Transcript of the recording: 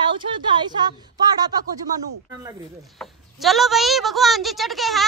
उछल सा पहाड़ा पर कुछ मनु। चलो भाई भगवान जी चढ़ गए हैं।